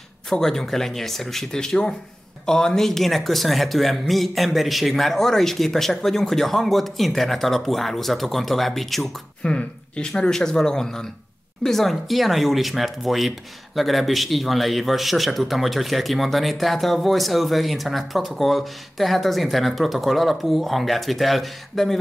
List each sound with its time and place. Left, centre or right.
0.3 s a man's voice: centre
9.4 s a man's voice: left; by 22.0 s centre